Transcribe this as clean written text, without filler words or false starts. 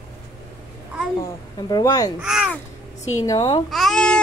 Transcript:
Oh, number 1. Sino?